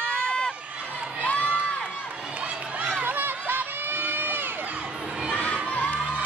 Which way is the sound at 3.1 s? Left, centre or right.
Right.